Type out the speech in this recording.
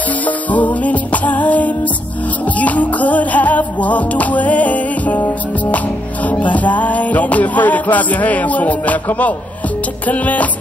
So many times you could have walked away, but I Don't be afraid to clap your hands for him now. Come on. To convince.